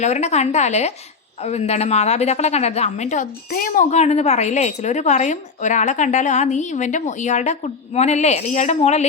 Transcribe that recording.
ചിലവരെ കണ്ടാൽ എന്താണ്, മാതാപിതാക്കളെ കണ്ടാൽ അമ്മേന്റെ അതേ മുഖമാണെന്ന് പറയില്ലേ? ചിലർ പറയും, ഒരാളെ കണ്ടാൽ ആ നീ ഇവന്റെ ഇയാളുടെ മോനല്ലേ, അല്ലെങ്കിൽ ഇയാളുടെ മോളല്ലേ.